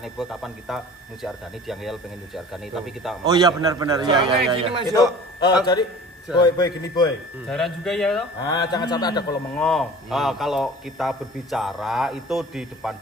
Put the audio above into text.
Boy, kapan kita nyuci Argani, dia ngeyel pengen nyuci Argani, tapi kita Oh iya, benar-benar, iya. Gini, Mas Itu Yo. Jadi boy, boy, gini, boy. Jarang juga ya toh. Nah, jangan sampai ada kolom mengong. Kalau kita berbicara itu di depan.